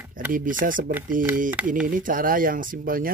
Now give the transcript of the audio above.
Jadi bisa seperti ini cara yang simpelnya.